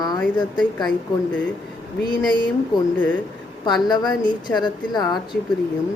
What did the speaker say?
ஆயுதத்தை கைக்கொண்டு வீணையும் கொண்டு பல்லவனீச்சரத்தில் ஆட்சி புரியும்